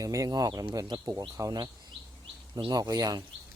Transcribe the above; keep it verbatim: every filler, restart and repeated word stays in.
ยังไม่งอกนะเพื่อนถ้าปลูกของเขานะ มันงอกหรือยัง